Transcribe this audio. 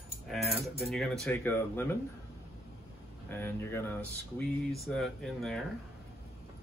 And then you're gonna take a lemon and you're gonna squeeze that in there.